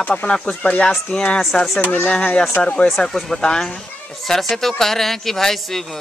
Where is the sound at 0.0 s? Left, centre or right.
Left.